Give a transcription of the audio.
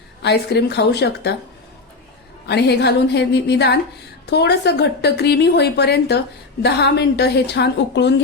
Ice cream खाऊ शकता. आणि हे घालून हे निदान थोडंसं घट्ट क्रीमी होईपर्यंत 10 मिनिटं हे छान उकळून.